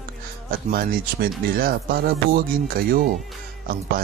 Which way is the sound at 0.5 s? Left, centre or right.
Right.